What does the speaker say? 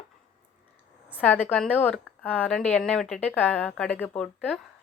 So அதுக்கு வந்து ஒரு 2 எண்ணெய் விட்டுட்டு கடுகு போட்டு.